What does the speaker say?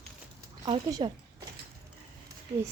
Arkadaşlar.